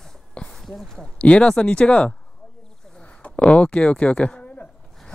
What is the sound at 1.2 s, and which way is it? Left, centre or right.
Speech, left.